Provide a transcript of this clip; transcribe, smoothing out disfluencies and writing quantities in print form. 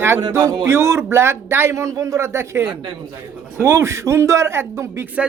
একদম pure black diamond বন্ধুরা দেখেন, খুব সুন্দর, একদম বিগ সাইজ।